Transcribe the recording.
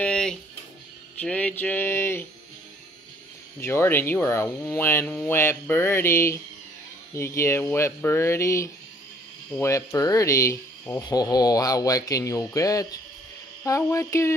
JJ. Jordan, you are a one wet birdie. You get wet birdie. Wet birdie. Oh, how wet can you get? How wet can